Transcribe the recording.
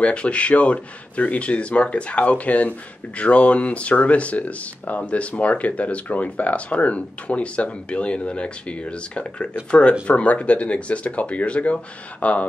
We actually showed through each of these markets how can drone services, this market that is growing fast, 127 billion in the next few years is kind of crazy for a market that didn't exist a couple years ago.